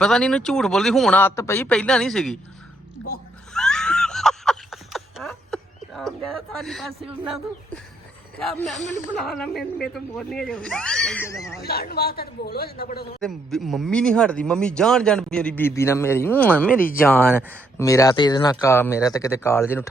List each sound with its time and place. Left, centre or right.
0.0 s speech: centre
3.5 s a sound: centre
7.3 s speech: centre
11.6 s a man's voice: left
13.2 s speech: centre